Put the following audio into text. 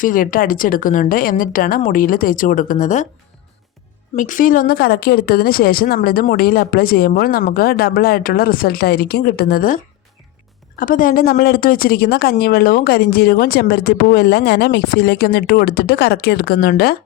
മിക്സിയിലിട്ട് അടിച്ചെടുക്കുന്നുണ്ട്. എന്നിട്ടാണ് മുടിയിൽ തേച്ച് കൊടുക്കുന്നത്. മിക്സിയിലൊന്ന് കറക്കിയെടുത്തതിന് ശേഷം നമ്മളിത് മുടിയിൽ അപ്ലൈ ചെയ്യുമ്പോൾ നമുക്ക് ഡബിളായിട്ടുള്ള റിസൾട്ടായിരിക്കും കിട്ടുന്നത്. അപ്പോൾ വേണ്ട, നമ്മളെടുത്ത് വെച്ചിരിക്കുന്ന കഞ്ഞിവെള്ളവും കരിഞ്ജീരകവും ചെമ്പരത്തിപ്പൂവും എല്ലാം ഞാൻ മിക്സിയിലേക്കൊന്ന് ഇട്ട് കൊടുത്തിട്ട് കറക്കിയെടുക്കുന്നുണ്ട്.